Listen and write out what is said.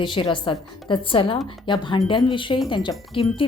फायदेशीर असतात. तर चला, या भांड्यांविषयी, त्यांच्या किमती.